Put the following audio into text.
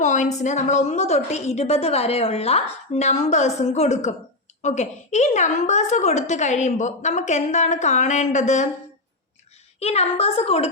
പോയിന്റ്സിന് നമ്മൾ 1 തൊട്ട് 20 വരെയുള്ള നമ്പേഴ്സും കൊടുക്കും. ഓക്കെ, ഈ നമ്പേഴ്സ് കൊടുത്തു കഴിയുമ്പോൾ നമുക്ക് എന്താണ് കാണേണ്ടത്? ഈ നമ്പേഴ്സ്.